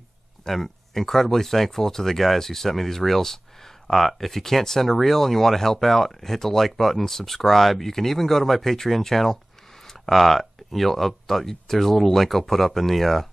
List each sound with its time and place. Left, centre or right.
0.5 s speech: centre